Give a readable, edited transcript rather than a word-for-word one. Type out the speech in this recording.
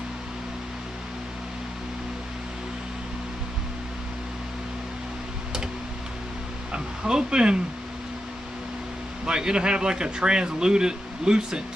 I'm hoping like it'll have like a translucent.